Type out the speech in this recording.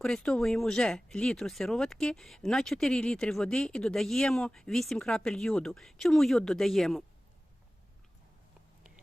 Використовуємо вже літру сироватки на 4 літри води і додаємо 8 крапель йоду. Чому йод додаємо?